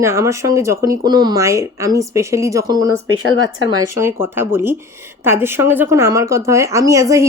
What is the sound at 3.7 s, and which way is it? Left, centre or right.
Speech, centre.